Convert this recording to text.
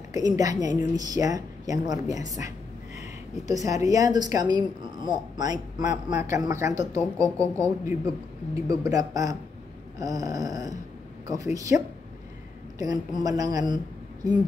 Keindahnya Indonesia yang luar biasa. Itu seharian, terus kami mau makan-makan totong kongkong di beberapa coffee shop dengan pemandangan.